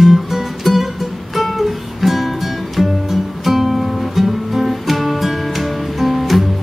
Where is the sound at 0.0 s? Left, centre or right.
Centre.